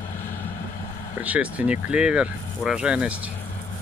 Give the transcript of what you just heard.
Предшественник Клевер, урожайность.